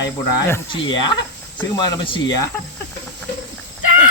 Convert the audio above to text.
บ่ได้มันเสีย ซื้อมาแล้วมันเสีย.